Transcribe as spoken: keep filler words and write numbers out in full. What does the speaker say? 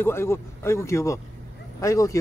아이고, 아이고, 아이고, 귀여워. 아이고, 귀여워.